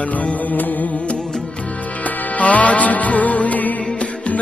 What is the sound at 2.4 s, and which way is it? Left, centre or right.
Music, left.